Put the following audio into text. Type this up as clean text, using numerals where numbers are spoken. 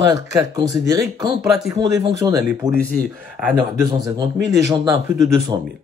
considérés comme pratiquement des fonctionnaires. Les policiers, عندنا 250 000, les gendarmes plus de 200 000.